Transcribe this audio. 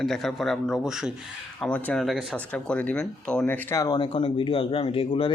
দেখার পরে আপনারা অবশ্যই আমার চ্যানেলটাকে সাবস্ক্রাইব করে দিবেন। তো নেক্সটে আরও অনেক অনেক ভিডিও আসবে, আমি রেগুলার।